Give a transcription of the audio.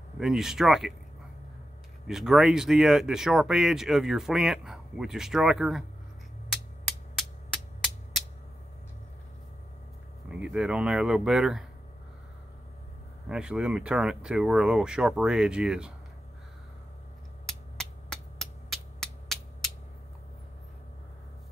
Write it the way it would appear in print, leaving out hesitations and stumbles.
Then you strike it. Just graze the sharp edge of your flint with your striker. Let me get that on there a little better. Actually, let me turn it to where a little sharper edge is.